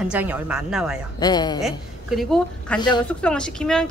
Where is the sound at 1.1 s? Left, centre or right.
Centre.